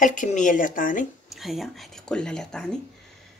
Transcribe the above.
الكمية اللي عطاني هيا هذه كلها اللي عطاني.